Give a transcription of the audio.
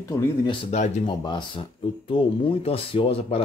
Muito lindo minha cidade de Mombaça. Eu estou muito ansiosa para